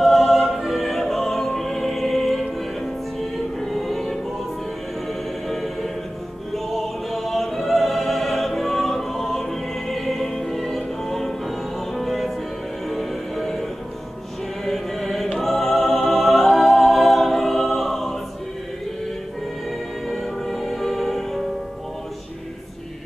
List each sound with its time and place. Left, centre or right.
0.0 s music: centre
5.5 s music: centre
6.5 s opera: centre
12.8 s music: centre
20.1 s music: centre